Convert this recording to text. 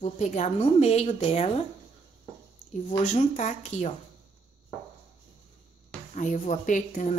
Vou pegar no meio dela e vou juntar aqui, ó. Aí, eu vou apertando.